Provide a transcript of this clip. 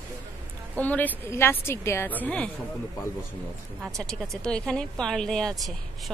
কোমরে ইলাস্টিক দেওয়া আছে, হ্যাঁ, সম্পূর্ণ পাল বসানো আছে। আচ্ছা ঠিক আছে, তো এখানে পার্ল দেওয়া আছে।